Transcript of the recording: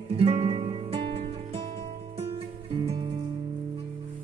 (no speech)